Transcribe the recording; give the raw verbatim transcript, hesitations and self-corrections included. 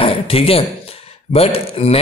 है, ठीक है। बट।